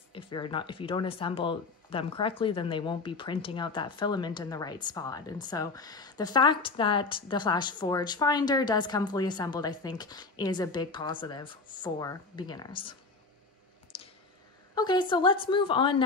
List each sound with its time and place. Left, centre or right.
0.1 s speech: centre
13.9 s clicking: centre
14.8 s speech: centre